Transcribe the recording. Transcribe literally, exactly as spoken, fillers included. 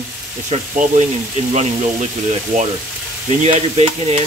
It starts bubbling and, and running real liquidy like water. Then you add your bacon in.